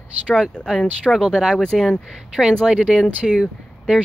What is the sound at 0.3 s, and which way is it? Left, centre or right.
Speech, left.